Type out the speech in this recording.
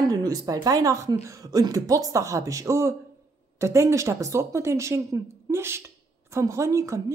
Und nun ist bald Weihnachten und Geburtstag habe ich auch. Da denke ich, da besorgt man den Schinken. Nicht. Vom Ronny kommt